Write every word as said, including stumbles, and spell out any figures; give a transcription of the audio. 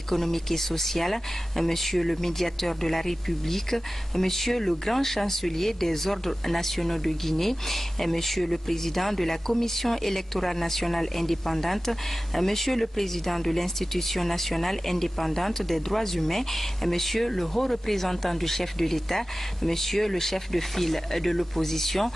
Économique et social, Monsieur le médiateur de la République, Monsieur le grand chancelier des ordres nationaux de Guinée, Monsieur le président de la Commission électorale nationale indépendante, Monsieur le président de l'Institution nationale indépendante des droits humains, Monsieur le haut représentant du chef de l'État, Monsieur le chef de file de l'opposition.